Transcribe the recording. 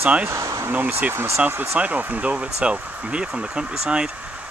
Side. You normally see it from the southward side or from Dover itself. From here, from the countryside,